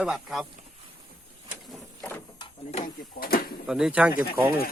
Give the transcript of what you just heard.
วัตต์ครับ ตอนนี้ช่างเก็บของ ตอนนี้ช่างเก็บของอยู่